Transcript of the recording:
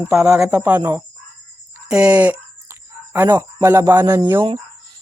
Para kahit paano, eh, malabanan yung